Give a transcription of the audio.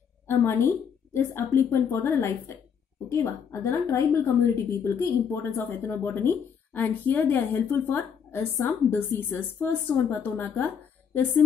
Money is applicable for the life time. ஓகேவா? அதெல்லாம் tribal community பீப்புளுக்கு importance of ethnobotany. And here they are helpful for some diseases. First one பார்த்தோம்னாக்கா, the